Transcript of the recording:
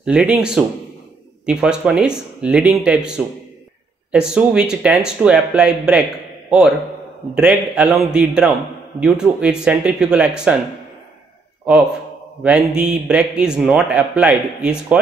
Leading shoe. The first one is leading type shoe. A shoe which tends to apply brake or dragged along the drum due to its centrifugal action of when the brake is not applied is called.